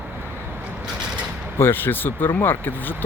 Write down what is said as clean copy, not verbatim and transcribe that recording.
Перший супермаркет в Житомирі.